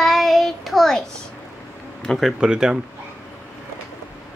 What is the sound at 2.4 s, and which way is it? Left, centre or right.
Speech, centre.